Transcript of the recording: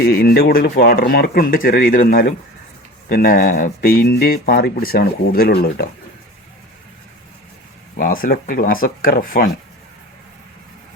ഇതിന്റെ കൂടുതൽ വാട്ടർ മാർക്കുണ്ട് ചെറിയ രീതിയിൽ, എന്നാലും പിന്നെ പെയിൻറ്റ് പാറി പിടിച്ചാണ് കൂടുതലുള്ളത് കേട്ടോ. ഗ്ലാസൊക്കെ റഫാണ്.